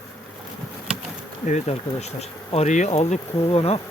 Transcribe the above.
Evet arkadaşlar, arıyı aldık kovana.